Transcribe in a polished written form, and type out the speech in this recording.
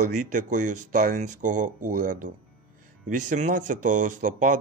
Політикою сталінського уряду. 18 листопада.